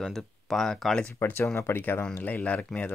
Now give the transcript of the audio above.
வந்து காலேஜ் படித்தவங்க படிக்காதவங்க இல்லை, எல்லாருக்குமே அது.